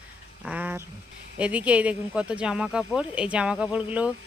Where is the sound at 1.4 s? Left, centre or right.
Centre.